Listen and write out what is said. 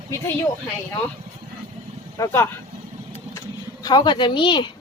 วิทยุให้เนาะ แล้วก็ เขาก็จะมี